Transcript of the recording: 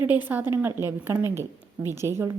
സാധനങ്ങൾ ലഭിക്കണമെങ്കിൽ വിജയികളുടെ.